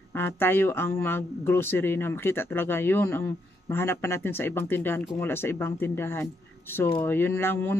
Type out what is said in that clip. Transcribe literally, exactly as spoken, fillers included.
uh, tayo ang mag-grocery na makita talaga yun ang mahanap pa natin sa ibang tindahan kung wala sa ibang tindahan. So, yun lang muna.